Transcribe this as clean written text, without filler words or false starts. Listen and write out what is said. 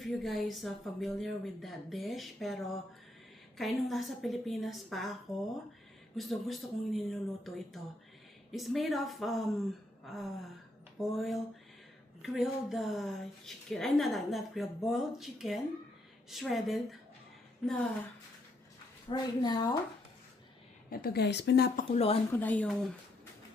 If you guys are familiar with that dish, pero kaya nung nasa Pilipinas pa ako, gusto-gusto kong niluluto ito. It's made of boiled, grilled chicken, ay not grilled, boiled chicken, shredded, na right now, ito guys, pinapakuluan ko na yung